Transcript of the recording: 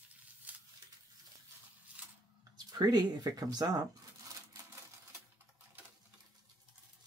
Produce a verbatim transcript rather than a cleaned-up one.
It's pretty if it comes up.